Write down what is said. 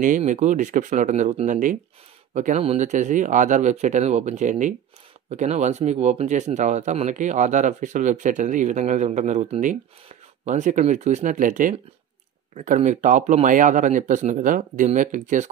మీకు డిస్క్రిప్షన్లో ఇవ్వడం జరుగుతుందండి. ఓకేనా? ముందు వచ్చేసి ఆధార్ వెబ్సైట్ అనేది ఓపెన్ చేయండి. ఓకేనా? వన్స్ మీకు ఓపెన్ చేసిన తర్వాత మనకి ఆధార్ అఫీషియల్ వెబ్సైట్ అనేది ఈ విధంగా ఉండడం జరుగుతుంది. వన్స్ ఇక్కడ మీరు చూసినట్లయితే ఇక్కడ మీకు టాప్లో మై ఆధార్ అని చెప్పేసి ఉంది కదా, దీని మీద క్లిక్.